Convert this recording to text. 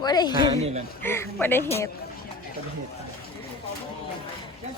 บ่ได้ หานี่แหละ บ่ได้เฮ็ด บ่ได้เฮ็ด.